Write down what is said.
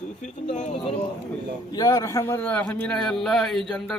তৌফিক দান ফরমাও। ইয়া আরহামার রাহিমিন, আয় আল্লাহ, এই ঝান্ডার।